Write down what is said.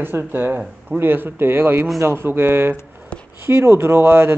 분리했을 때 얘가 이 문장 속에 he로 들어가야.